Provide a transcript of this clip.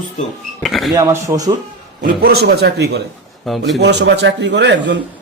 উনি আমার শ্বশুর, উনি পৌরসভা চাকরি করে, উনি পৌরসভা চাকরি করে একজন।